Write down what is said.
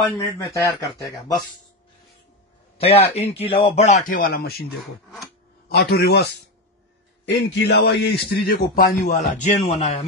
5 minute में तैयार करते हैं, बस तैयार। इनके अलावा बड़ा आटे वाला मशीन देखो, ऑटो रिवर्स। इनके अलावा ये इस्त्री देखो, पानी वाला जेन आया।